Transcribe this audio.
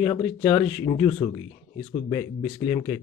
यहाँ पर charge induce हो गई, इसको बेसिकली हम कहते।